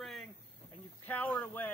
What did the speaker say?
Ring and you cowered away.